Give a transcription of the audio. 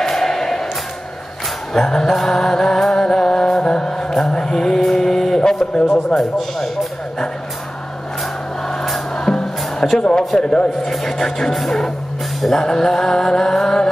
Ла-ла-ла-ла-ла-ла. Опытные уже знают. А что замолчали? Давайте. Ла-ла-ла-ла.